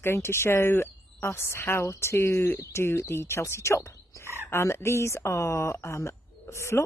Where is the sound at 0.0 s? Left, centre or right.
Left.